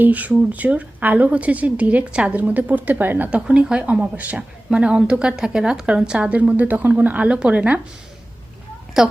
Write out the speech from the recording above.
এই সূর্যর আলো হচ্ছে যে ডিরেক্ট চাঁদের মধ্যে পড়তে পারে না, তখনই হয় অমাবস্যা, মানে অন্ধকার থাকে রাত, কারণ চাঁদের মধ্যে তখন কোনো আলো পড়ে না।